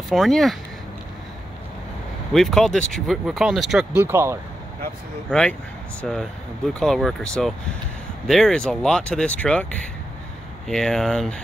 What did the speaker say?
California. We're calling this truck blue collar. Absolutely. Right? It's a blue collar worker. So there is a lot to this truck, and